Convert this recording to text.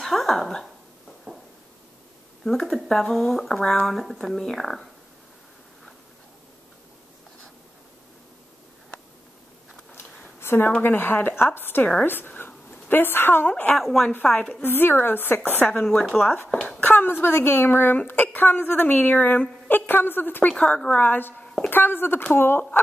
Tub. And look at the bevel around the mirror. So now we're going to head upstairs. This home at 15067 Woodbluff comes with a game room, it comes with a media room, it comes with a 3-car garage, it comes with a pool, a